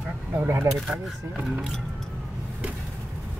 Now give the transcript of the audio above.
Udah dari pagi sih.